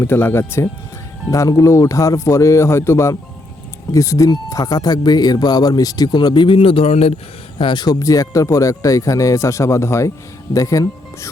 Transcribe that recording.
লাগাচ্ছে। ধানগুলো ওঠার পরে হয়তো বা কিছুদিন ফাঁকা থাকবে, এরপর আবার মিষ্টি কুমড়া, বিভিন্ন ধরনের সবজি একটার পর একটা এখানে চাষাবাদ হয়। দেখেন।